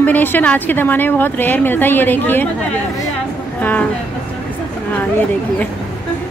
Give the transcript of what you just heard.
Combination आज के ज़माने में बहुत रेयर मिलता है। ये देखिए, हाँ हाँ, ये देखिए।